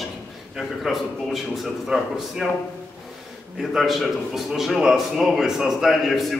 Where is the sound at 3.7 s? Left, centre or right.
Centre.